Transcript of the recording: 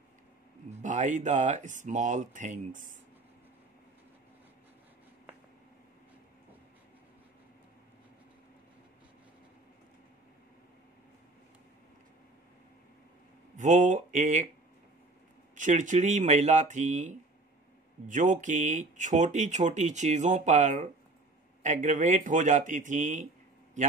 By the small things. वो एक चिड़चिड़ी महिला थी जो कि छोटी छोटी चीज़ों पर एग्रवेट हो जाती थी।